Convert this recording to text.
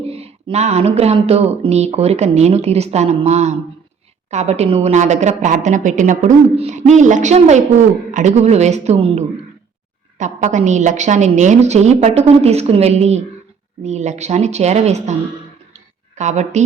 నా అనుగ్రహంతో నీ కోరిక నేను తీరుస్తానమ్మా. కాబట్టి నువ్వు నా దగ్గర ప్రార్థన పెట్టినప్పుడు నీ లక్ష్యం వైపు అడుగులు వేస్తూ ఉండు. తప్పక నీ లక్ష్యాన్ని నేను చెయ్యి పట్టుకొని తీసుకుని వెళ్ళి నీ లక్ష్యాన్ని చేరవేస్తాను. కాబట్టి.